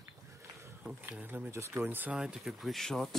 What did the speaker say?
Okay, let me just go inside, take a quick shot.